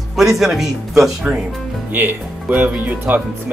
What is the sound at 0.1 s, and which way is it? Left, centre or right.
Speech, centre.